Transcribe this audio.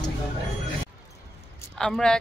আমরা।